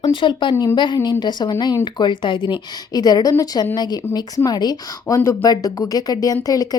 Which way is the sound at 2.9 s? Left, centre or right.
Left.